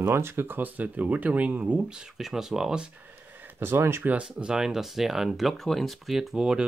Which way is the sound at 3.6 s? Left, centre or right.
Right.